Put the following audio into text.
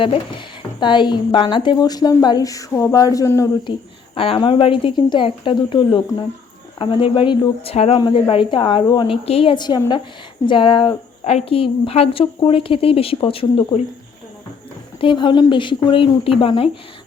যাবে। তাই বানাতে বসলাম বাড়ির সবার জন্য রুটি। আর আমার বাড়িতে কিন্তু একটা দুটো লোক নয়, আমাদের বাড়ির লোক ছাড়াও আমাদের বাড়িতে আরও অনেকেই আছি আমরা, যারা আর কি ভাগযোগ করে খেতেই বেশি পছন্দ করি। তাই ভাবলাম বেশি করেই রুটি বানাই।